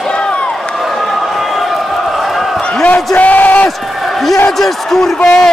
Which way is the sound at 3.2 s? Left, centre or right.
Left.